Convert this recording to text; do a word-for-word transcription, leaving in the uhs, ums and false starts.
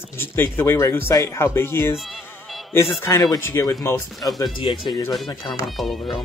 Like the way Regusite, how big he is. This is kind of what you get with most of the D X figures. Why does my camera want to fall over? Oh.